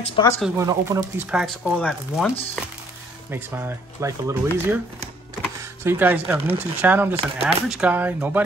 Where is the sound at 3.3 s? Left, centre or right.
Centre.